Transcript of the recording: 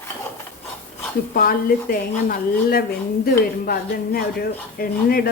ഈ പാലിൽ തേങ്ങ നല്ല വെന്ത് വരുമ്പോൾ അതന്നെ ഒരു എണ്ണയുടെ.